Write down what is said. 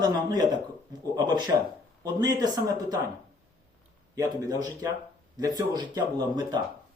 Ну, я так обобщаю, одне і те саме питання. Я тобі дав життя, для цього життя була мета.